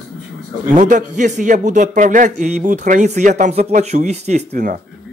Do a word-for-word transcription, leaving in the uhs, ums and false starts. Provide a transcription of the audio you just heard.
Ну так, если я буду отправлять и будет храниться, я там заплачу, естественно.